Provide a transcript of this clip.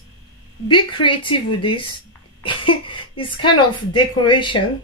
Be creative with this. It's kind of decoration.